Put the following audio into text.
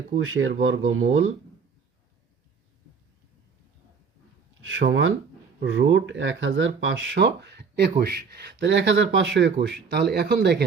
21-এর বর্গমূল সমান রুট 1521। তাহলে 1521। তাহলে এখন দেখেন।